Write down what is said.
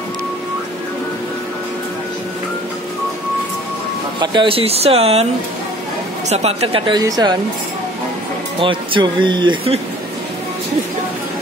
Kadang sisan. Bisa paket kadang sisan. Ojo piye.